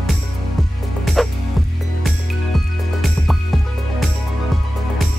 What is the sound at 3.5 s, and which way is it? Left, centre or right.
Music, centre.